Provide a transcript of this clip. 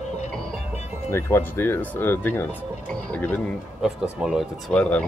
Ne, Quatsch, D ist Dingens. Da gewinnen öfters mal Leute, zwei, drei.